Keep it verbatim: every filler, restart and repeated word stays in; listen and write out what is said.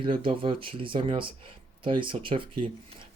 LEDowe, czyli zamiast tej soczewki.